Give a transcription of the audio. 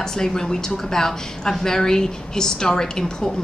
Slavery, and we talk about a very historic, important